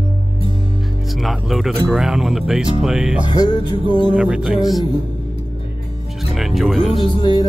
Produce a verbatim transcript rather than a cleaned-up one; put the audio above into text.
It's not low to the ground when the bass plays. I heard you going Everything's just gonna enjoy this.